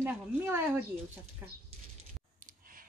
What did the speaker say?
Jedného milého dievčatka.